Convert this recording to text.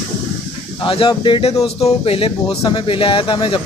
ताज़ा अपडेट है दोस्तों, पहले बहुत समय पहले आया था मैं, जब।